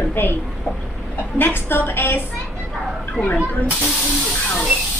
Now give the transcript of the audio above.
准备。Next stop is 土门墩新村路口。